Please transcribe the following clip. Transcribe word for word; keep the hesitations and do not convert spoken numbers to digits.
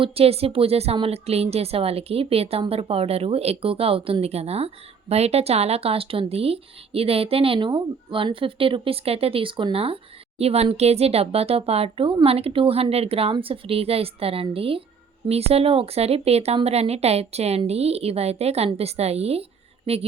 పూజ చేసి పూజ సామాన్లు క్లీన్ చేసే వాళ్ళకి పీతాంబరి పౌడరు ఎక్కువగా అవుతుంది కదా, బయట చాలా కాస్ట్ ఉంది. ఇదైతే నేను వన్ ఫిఫ్టీ రూపీస్కి అయితే తీసుకున్నా. ఈ వన్ కేజీ డబ్బాతో పాటు మనకి two hundred grams ఫ్రీగా ఇస్తారండి. మీషోలో ఒకసారి పీతాంబరి అని టైప్ చేయండి, ఇవైతే కనిపిస్తాయి మీకు.